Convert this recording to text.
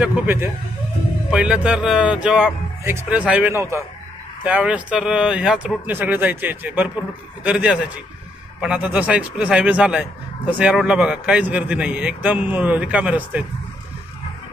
खूप येते. पहिलं तर जेव्हा एक्सप्रेस हायवे नव्हता त्यावेळेस तर ह्याच रूटने सगळे जायचे यायचे, भरपूर गर्दी असायची. पण आता जसा एक्सप्रेस हायवे झाला आहे तसं या रोडला बघा काहीच गर्दी नाही आहे, एकदम रिकामे रस्ते आहेत.